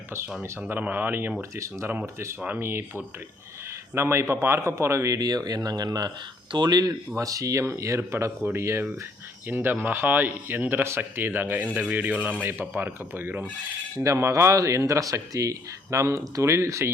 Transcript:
சுவாமி சந்தன மகாலிங்கமூர்த்தி சுந்தரமூர்த்தி சுவாமியை போற்றி. நம்ம இப்போ பார்க்க போகிற வீடியோ என்னங்கன்னா, தொழில் வசியம் ஏற்படக்கூடிய இந்த மகா யந்திர சக்தியை தாங்க இந்த வீடியோவில் நம்ம இப்போ பார்க்க போகிறோம். இந்த மகா யந்திர சக்தி நாம் தொழில் செய்ய.